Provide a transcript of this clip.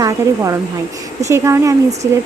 তাড়াতাড়ি গরম হয়। তো সেই কারণে আমি স্টিলের।